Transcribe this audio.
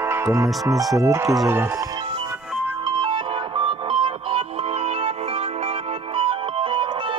Comments में ज़रूर कीजिएगा।